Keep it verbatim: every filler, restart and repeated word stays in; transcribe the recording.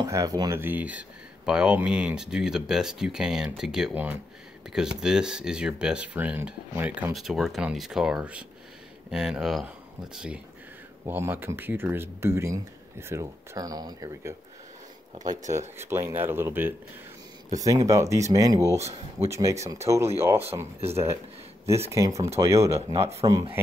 Have one of these, by all means, do the best you can to get one, because this is your best friend when it comes to working on these cars. And uh, let's see, while my computer is booting, if it'll turn on, here we go. I'd like to explain that a little bit. The thing about these manuals, which makes them totally awesome, is that this came from Toyota, not from